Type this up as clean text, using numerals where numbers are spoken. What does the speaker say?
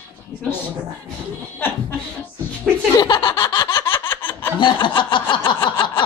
He's gonna.